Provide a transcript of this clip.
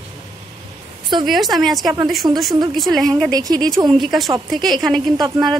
So viewers, আমি আজকে আপনাদের সুন্দর সুন্দর কিছু লেহেঙ্গা দেখিয়ে দিয়েছি অঙ্গিকা শপ থেকে। এখানে কিন্তু আপনারা